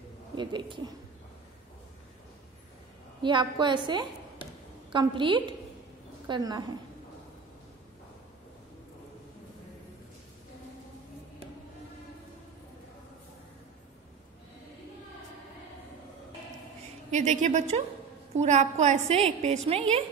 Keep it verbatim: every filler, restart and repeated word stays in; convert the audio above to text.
ये देखिए, ये आपको ऐसे कंप्लीट करना है। ये देखिए बच्चों, पूरा आपको ऐसे एक पेज में ये।